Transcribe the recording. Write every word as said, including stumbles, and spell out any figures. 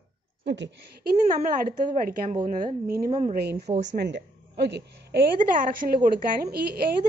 Okay, ഇനി നമ്മൾ അടുത്തത് പഠിക്കാൻ പോകുന്നത് minimum reinforcement. Okay, ഏത് ഡയറക്ഷനിൽ കൊടുക്കാനും ഈ ഏത്.